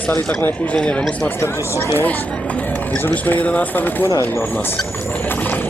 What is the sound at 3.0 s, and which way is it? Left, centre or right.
Speech, left.